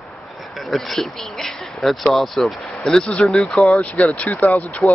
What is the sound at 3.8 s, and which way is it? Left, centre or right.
Speech, left.